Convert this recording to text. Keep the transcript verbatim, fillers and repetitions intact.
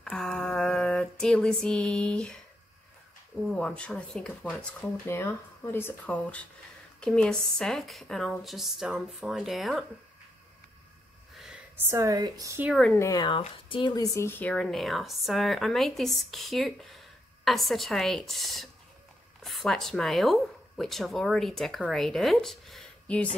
Uh, Dear Lizzy, oh, I'm trying to think of what it's called now. What is it called? Give me a sec and I'll just um, find out. So Here and Now, Dear Lizzy Here and Now. So I made this cute acetate flat mail, which I've already decorated using